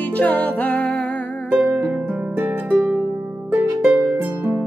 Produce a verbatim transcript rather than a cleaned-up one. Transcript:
Each other.